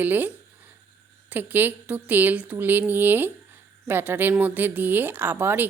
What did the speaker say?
থেকে একটু তেল তুলে নিয়ে ব্যাটারের মধ্যে দিয়ে আবার।